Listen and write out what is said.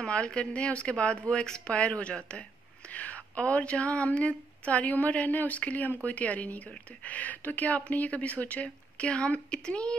इस्तेमाल करते हैं, उसके बाद वो एक्सपायर हो जाता है और जहाँ हमने सारी उम्र रहना है, उसके लिए हम कोई तैयारी नहीं करते। तो क्या आपने ये कभी सोचा है कि हम इतनी